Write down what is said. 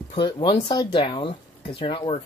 Put one side down, because you're not working.